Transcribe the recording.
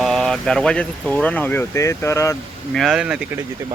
दरवाजाचे तोरण हवे होते तर मिळाले ना तिकडे जिथे.